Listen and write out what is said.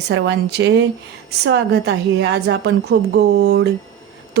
सर्वांचे स्वागत आहे. आज आपण खूप गोड.